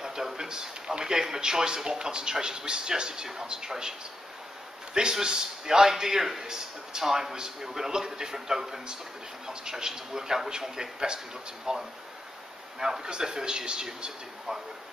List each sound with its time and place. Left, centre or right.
0.0 s a man's voice: centre
4.9 s a man's voice: right